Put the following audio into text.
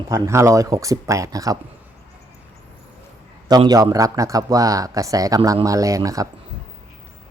2568 นะครับ ต้องยอมรับนะครับว่ากระแสกำลังมาแรงนะครับ